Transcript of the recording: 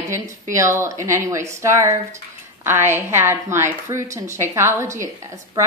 I didn't feel in any way starved. I had my fruit and Shakeology as